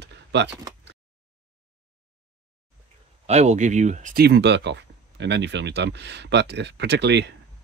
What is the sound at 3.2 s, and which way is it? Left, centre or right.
Speech, right.